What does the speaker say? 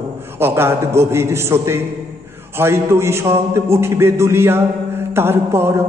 অগাধ গভীর স্রোতে, হয়তো ঈষৎ উঠিবে দুলিয়া, তারপর।